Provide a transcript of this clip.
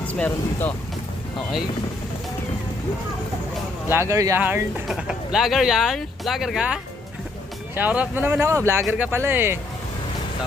Meron dito. Okay. Vlogger yarn. Vlogger yarn. Vlogger ka? Shoutout mo naman ako. Vlogger ka pala eh.